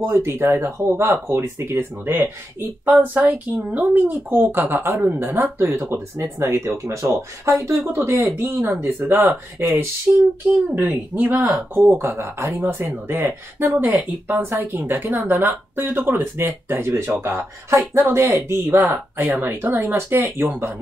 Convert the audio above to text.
覚えていただいた方が効率的ですので、一般細菌のみに効果があるんだなというところですね。つなげておきましょう。はい。ということで、D なんですが、真菌類には効果がありませんので、なので、一般細菌だけなんだなというところですね。大丈夫でしょうか。はい。なので、D は誤りとなりまして、4番。